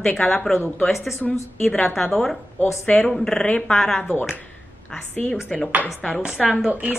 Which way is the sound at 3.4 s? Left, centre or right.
Left.